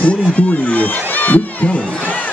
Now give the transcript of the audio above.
23, Luke Kelly.